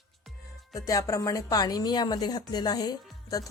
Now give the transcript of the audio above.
तर त्याप्रमाणे पाणी मी यामध्ये घातलेलं आहे. आता.